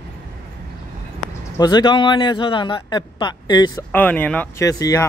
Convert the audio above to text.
我是公关列车长的112年了，7月11号。